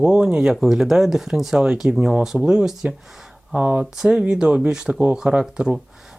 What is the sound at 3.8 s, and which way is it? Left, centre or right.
Speech, centre.